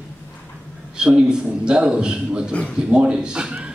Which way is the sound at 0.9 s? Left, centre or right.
Centre.